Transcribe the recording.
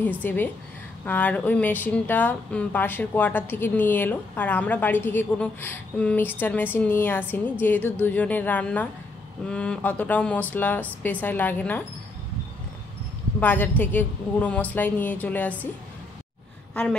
হিসেবে। আর ওই মেশিনটা পাশের কোয়ার্টার থেকে নিয়ে এলো। আর আমরা বাড়ি থেকে কোনো মিক্সচার মেশিন নিয়ে আসিনি, যেহেতু দুজনের রান্না, অতটাও মশলা স্পেশাল লাগে না, বাজার থেকে গুঁড়ো মশলাই নিয়ে চলে আসি। আর।